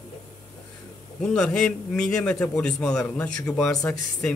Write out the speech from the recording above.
Bunlar hem mide metabolizmalarında, çünkü bağırsak sistemi